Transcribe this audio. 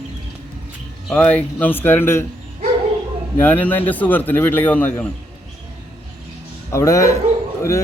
Hi, നമസ്കാരമുണ്ട്. ഞാനിന്ന് എന്റെ സുഹൃത്തിന്റെ വീട്ടിലേക്ക് വന്നേക്കാണ്. അവിടെ ഒരു